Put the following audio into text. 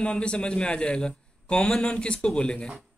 Noun भी समझ में आ जाएगा। कॉमन नाउन किसको बोलेंगे?